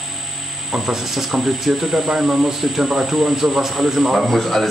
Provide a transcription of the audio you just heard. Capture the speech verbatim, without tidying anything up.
Und was ist das Komplizierte dabei? Man muss die Temperatur und sowas alles im Auge. Man muss alles.